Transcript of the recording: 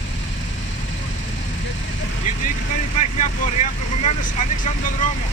Γιατί εκεί πέρα υπάρχει μια πορεία, προηγουμένως ανοίξαν τον δρόμο.